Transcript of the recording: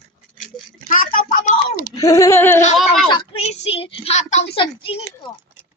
Hataw pa mo! Hataw sa Chrissy, hataw sa Jinko.